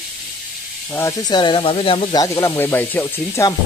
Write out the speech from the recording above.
Và chiếc xe này đang bán bên em mức giá chỉ có là 17 triệu 900.